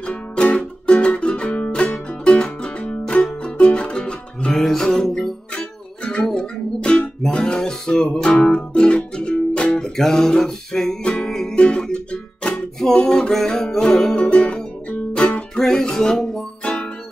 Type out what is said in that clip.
Praise the Lord, my soul, the God of faith forever. Praise the Lord.